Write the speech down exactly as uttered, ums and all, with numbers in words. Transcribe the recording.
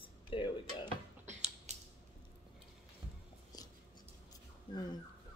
There we go. Mm.